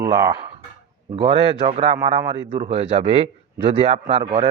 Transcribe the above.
ঘরে ঝগড়া মারামারি দূর হয়ে যাবে। যদি আপনার ঘরের।